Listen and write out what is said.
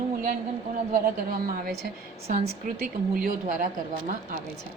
મૂલ્યાંકન કોના દ્વારા કરવામાં આવે છે? સાંસ્કૃતિક મૂલ્યો દ્વારા કરવામાં આવે છે.